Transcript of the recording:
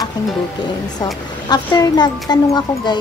Aking booking. So, after nagtanong ako, guys,